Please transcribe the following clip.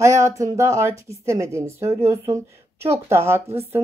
Hayatında artık istemediğini söylüyorsun. Çok da haklısın.